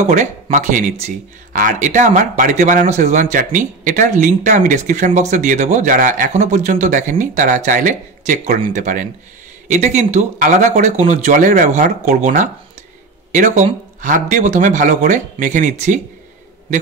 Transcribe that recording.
করে মাখিয়ে নিচ্ছি। আর এটা আমার বাড়িতে বানানো শেজওয়ান চাটনি, এটার লিঙ্কটা আমি ডেসক্রিপশন বক্সে দিয়ে দেবো, যারা এখনও পর্যন্ত দেখেননি তারা চাইলে চেক করে নিতে পারেন। এতে কিন্তু আলাদা করে কোনো জলের ব্যবহার করব না, এরকম হাত দিয়ে প্রথমে ভালো করে মেখে নিচ্ছি।